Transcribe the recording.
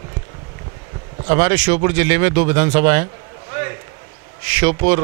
हमारे श्योपुर जिले में दो विधानसभा हैं, श्योपुर।